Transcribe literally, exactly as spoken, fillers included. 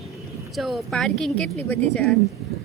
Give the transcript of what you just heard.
જો, પાર્કિંગ કેટલી બધી છે.